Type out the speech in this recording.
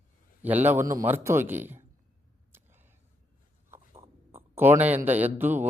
ಎಲ್ಲವನ್ನು ಮರೆತೋಗಿ ಕೋಣೆಯಿಂದ ಎದ್ದು.